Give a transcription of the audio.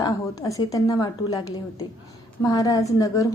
आहोत असे त्यांना वाटू लागले होते. महाराज नगर.